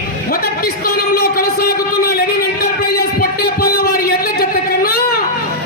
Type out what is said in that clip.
మొదటి స్థానంలో కొనసాగుతున్న లెనిన్ ఎంటర్ప్రైజెస్ పొట్టేపల్లి వారి ఎడ్ల జత కన్నా.